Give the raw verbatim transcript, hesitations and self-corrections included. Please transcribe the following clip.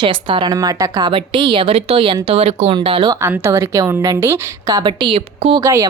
చేస్తారనమాట. కాబట్టి ఎవరితో ఎంతవరకు ఉండాలో అంతవరకే ఉండండి. కాబట్టి ఎక్కువగా.